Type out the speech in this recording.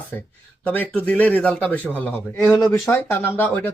আছে, তবে একটু দিলে রেজাল্টটা বেশি ভালো হবে। এই হলো বিষয়, কারণ আমরা ওইটা।